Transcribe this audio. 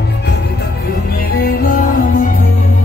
कब तक मेरे नाम।